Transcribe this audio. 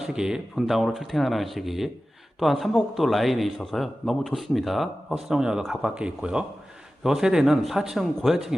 시기, 분당으로 출퇴근하는 시기, 또한 삼보국도 라인에 있어서요. 너무 좋습니다. 버스 정류장도 가깝게 있고요. 이 세대는 4층 고야층.